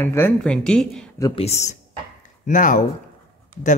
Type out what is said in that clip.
120 rupees. Now the